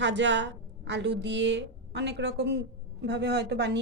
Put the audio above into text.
ভাজা, আলু দিয়ে অনেক রকমভাবে হয়তো বানিয়ে।